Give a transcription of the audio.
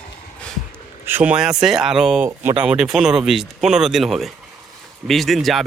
সময় আছে আরও মোটামুটি 15 দিন হবে, 20 দিন যাবে।